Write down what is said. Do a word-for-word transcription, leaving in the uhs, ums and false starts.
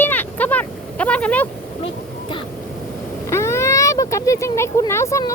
นะกลับบ้านกลับบ้านกันเร็ว ไม่กลับ อ้ายบ่กลับอยู่จังไดคุณหนาวสั่น.